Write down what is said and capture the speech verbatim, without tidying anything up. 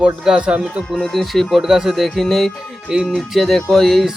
বট গাছ, আমি তো কোনোদিন সেই বট গাছে দেখিনি। এই নিচে দেখো এই।